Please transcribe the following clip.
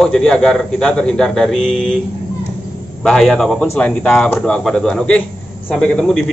Jadi agar kita terhindar dari bahaya atau apapun selain kita berdoa kepada Tuhan. Oke, sampai ketemu di video.